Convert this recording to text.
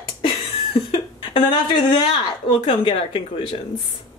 And then after that, we'll come get our conclusions.